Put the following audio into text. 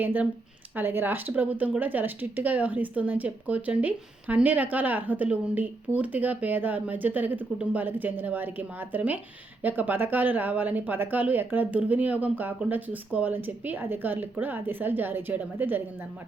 కేంద్రం అలాగే రాష్ట్ర ప్రభుత్వం కూడా చాలా స్ట్రిక్ట్గా వ్యవహరిస్తుందని చెప్పుకోవచ్చండి. అన్ని రకాల అర్హతలు ఉండి పూర్తిగా పేద మధ్యతరగతి కుటుంబాలకు చెందిన వారికి మాత్రమే యొక్క పథకాలు రావాలని, పథకాలు ఎక్కడ దుర్వినియోగం కాకుండా చూసుకోవాలని చెప్పి అధికారులకు కూడా ఆదేశాలు జారీ చేయడం అయితే జరిగిందనమాట.